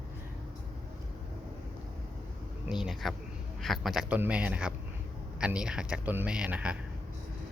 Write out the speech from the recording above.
นี่นะครับ หักมาจากต้นแม่นะครับ อันนี้ก็หักจากต้นแม่นะฮะ